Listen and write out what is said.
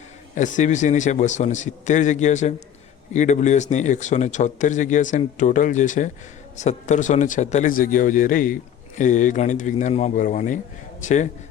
એસઈબીસીની છે 270 જગ્યા છે, ઈડબ્લ્યુએસની 176 જગ્યા છે અને ટોટલ જે છે 1746 જગ્યાઓ જે રહી એ ગણિત વિજ્ઞાનમાં ભરવાની છે.